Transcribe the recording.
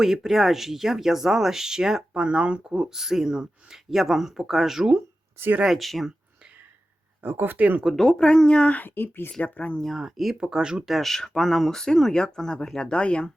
Пряжі я в'язала ще панамку сину. Я вам покажу ці речі, кофтинку до прання і після прання. І покажу теж панаму сину, як вона виглядає.